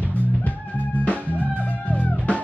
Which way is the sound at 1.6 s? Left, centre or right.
Left.